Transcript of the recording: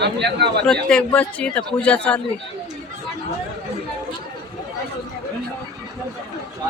प्रत्येक बसची इथं पूजा चालू आहे.